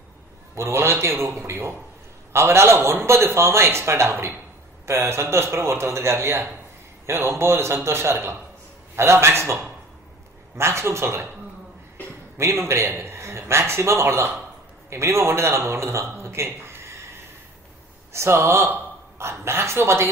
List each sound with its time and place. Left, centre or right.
0.6 s a man's voice: right
12.4 s a man's voice: right
18.1 s a man's voice: right